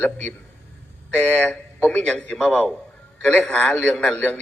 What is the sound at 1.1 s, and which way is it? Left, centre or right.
Speech, left.